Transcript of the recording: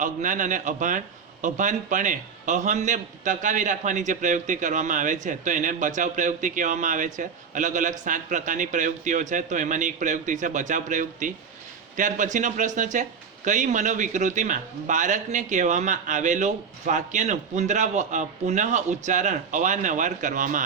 અજ્ઞાન અને અભાનપણે અહમને ટકાવી રાખવાની જે પ્રયુક્તિ કરવામાં આવે છે તો એને બચાવ પ્રયુક્તિ કહેવામાં આવે છે. અલગ અલગ 7 પ્રકારની પ્રયુક્તિઓ છે, તો એમાંની એક પ્રયુક્તિ છે બચાવ પ્રયુક્તિ. ત્યાર પછીનો પ્રશ્ન છે, કઈ મનોવિકૃતિમાં બાળકને કહેવામાં આવેલું વાક્યનું પુનઃ ઉચ્ચારણ અવારનવાર કરવામાં